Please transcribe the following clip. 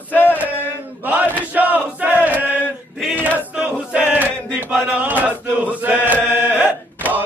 हुसैन बादशाह हुसैन धी अस्त हुसैन दी पनाह अस्त हुसैन।